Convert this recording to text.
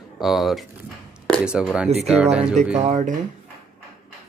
और ये सब वारंटी कार्ड है, जो भी कार्ड है।